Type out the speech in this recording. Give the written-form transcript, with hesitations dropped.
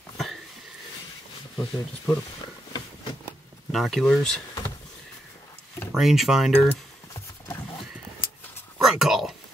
Fuck, I just put them. Binoculars, rangefinder, grunt call.